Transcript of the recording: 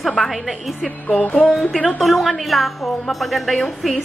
Sa bahay, naisip ko, kung tinutulungan nila akong mapaganda yung face.